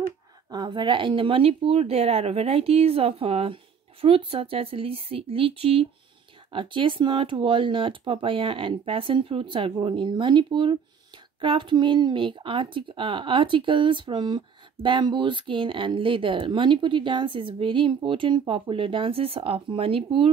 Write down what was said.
In the Manipur, there are varieties of fruits such as lychee, chestnut, walnut, papaya and passion fruits are grown in Manipur. Craftsmen make articles from bamboo, skin and leather. Manipuri dance is very important popular dances of Manipur.